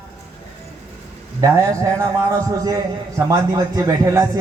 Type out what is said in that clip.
ડાયા શહેરના માણસો છે, સમાજની વચ્ચે બેઠેલા છે.